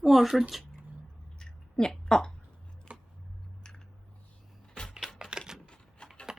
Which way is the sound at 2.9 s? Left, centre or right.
Right.